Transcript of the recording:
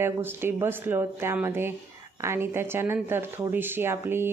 गोष्टी बसलो त्यामध्ये आणि त्याच्यानंतर थोडीशी आपली.